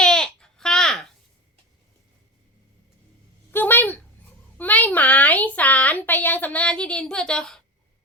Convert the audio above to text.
ค่ะ คือไม่หมายสารไปยังสำนักงานที่ดินเพื่อจะ